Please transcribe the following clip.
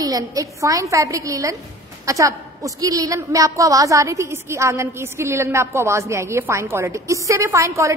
Linen, एक fine fabric linen. अच्छा, उसकी लीलन में आपको आवाज आ रही थी, इसकी आंगन की, इसकी लीलन में आपको आवाज नहीं आएगी। ये फाइन क्वालिटी, इससे भी फाइन क्वालिटी।